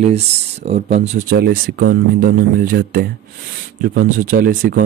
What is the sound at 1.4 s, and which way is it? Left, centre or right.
Speech, right.